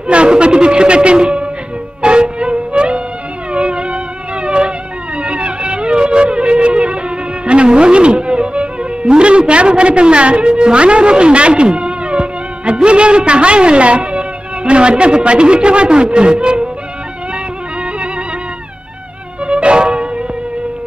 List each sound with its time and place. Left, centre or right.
0.0 s speech: right
2.0 s music: right
15.2 s a man's voice: right
19.4 s music: right